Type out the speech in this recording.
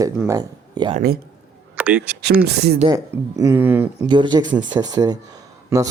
Sevdim ben yani. Şimdi siz de göreceksiniz sesleri nasıl.